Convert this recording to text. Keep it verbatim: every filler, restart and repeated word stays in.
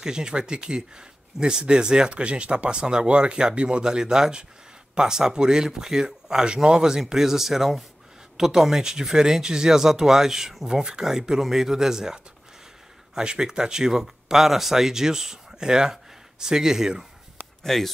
Que a gente vai ter que, nesse deserto que a gente está passando agora, que é a bimodalidade, passar por ele, porque as novas empresas serão totalmente diferentes e as atuais vão ficar aí pelo meio do deserto. A expectativa para sair disso é ser guerreiro. É isso.